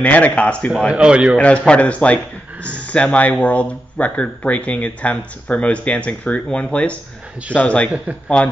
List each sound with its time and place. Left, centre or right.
0.0 s speech: left
0.8 s a man's voice: centre
1.7 s a man's voice: left